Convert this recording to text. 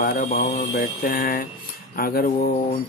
12 भाव में बैठते हैं, अगर वो उन